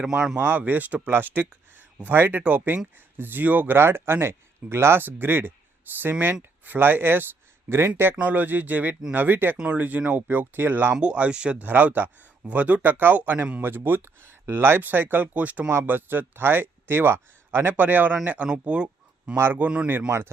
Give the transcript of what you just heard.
નિર્માણમાં waste plastic, white topping, geogrid અને glass grid cement, fly ash, green technology જેવી નવી ટેકનોલોજીના ઉપયોગથી લાંબુ આયુષ્ય ધરાવતા, વધુ ટકાઉ અને મજબૂત, લાઈફ સાયકલ કોસ્ટમાં બચત થાય તેવા અને પર્યાવરણને અનુકૂળ માર્ગોનું નિર્માણ થશે.